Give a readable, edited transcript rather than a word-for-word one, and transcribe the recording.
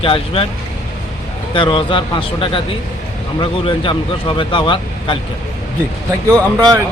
আসবেন 13,500 টাকা দিই আমরা গরু আনছি, আমাকে সবাই দাওয়াত কালকে। জি, thank you. আমরা।